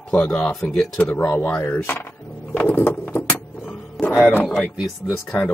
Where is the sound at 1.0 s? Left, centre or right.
Left.